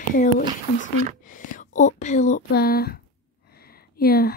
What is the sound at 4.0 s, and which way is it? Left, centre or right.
Speech, left.